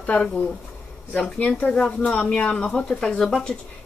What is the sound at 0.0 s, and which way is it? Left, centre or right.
Speech, left.